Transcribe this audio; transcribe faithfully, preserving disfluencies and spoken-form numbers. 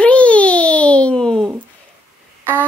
Green.